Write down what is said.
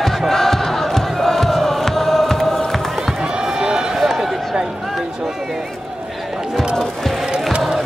今日絶対連勝して。